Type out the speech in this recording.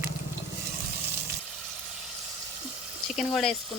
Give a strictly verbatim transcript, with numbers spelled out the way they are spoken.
Chicken కూడా వేసుకుందాం.